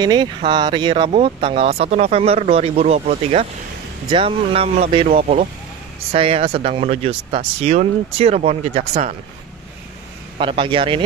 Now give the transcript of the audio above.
Ini hari Rabu tanggal 1 November 2023 jam 6.20. Saya sedang menuju stasiun Cirebon Kejaksan. Pada pagi hari ini